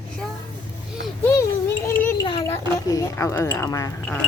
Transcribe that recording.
นี่หนูไม่ได้เล่นนานแล้ว โอเค เอาเออเอามา